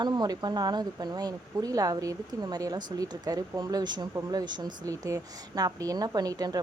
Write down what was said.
முறைப்பேன், நானும் இது பண்ணுவேன். எனக்கு புரியல அவர் எதுக்கு இந்த மாதிரியெல்லாம் சொல்லிட்டு இருக்காரு, பொம்பளை விஷயம் பொம்பளை விஷயம்னு சொல்லிட்டு. நான் அப்படி என்ன பண்ணிட்டேன்ற.